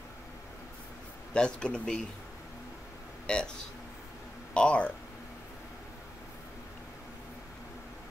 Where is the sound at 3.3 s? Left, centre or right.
Centre.